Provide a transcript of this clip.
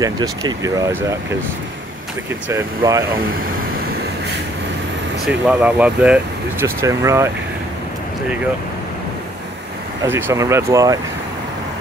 Again, just keep your eyes out because they can turn right on. See it like that lad there, it's just turned right. There you go. As it's on a red light.